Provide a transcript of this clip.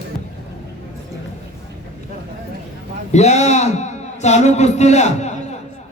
या चालू कुस्तीला.